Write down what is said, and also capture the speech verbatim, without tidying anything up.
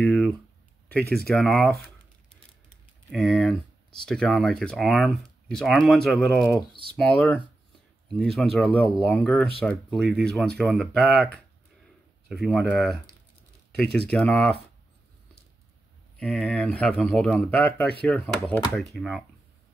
You take his gun off and stick it on like his arm. These arm ones are a little smaller and these ones are a little longer. So I believe these ones go in the back. So if you want to take his gun off and have him hold it on the back back here, oh, the whole peg came out.